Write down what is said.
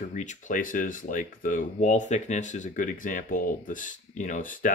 To reach places like the wall thickness is a good example. This, you know,